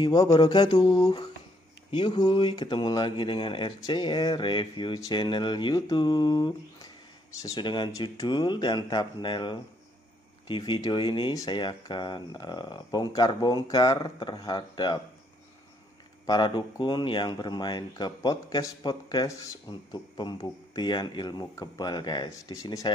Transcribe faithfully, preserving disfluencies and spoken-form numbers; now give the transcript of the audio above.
Wabarakatuh. Yuhui, ketemu lagi dengan R C R Review Channel YouTube. Sesuai dengan judul dan thumbnail di video ini, saya akan uh, bongkar-bongkar terhadap para dukun yang bermain ke podcast-podcast untuk pembuktian ilmu kebal, guys. Di sini saya